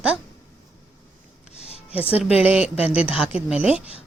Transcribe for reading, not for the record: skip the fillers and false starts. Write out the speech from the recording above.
ಹೆಸರುಬೇಳೆ ಬೆಂದಿದ್ದು ಹಾಕಿದ ಮೇಲೆ.